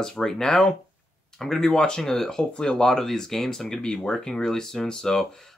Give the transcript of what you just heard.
As of right now, I'm going to be watching hopefully a lot of these games. I'm going to be working really soon, so